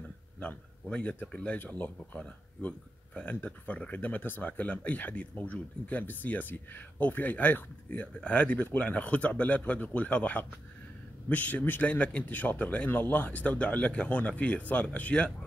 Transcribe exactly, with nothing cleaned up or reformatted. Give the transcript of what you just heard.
نعم، ومن يتق الله يجعل له فرقانا. فأنت تفرق عندما تسمع كلام أي حديث موجود، إن كان في السياسي أو في أي هاي، هذه بتقول عنها خزعبلات وهذه بتقول هذا حق. مش مش لأنك أنت شاطر، لأن الله استودع لك هنا فيه صار أشياء.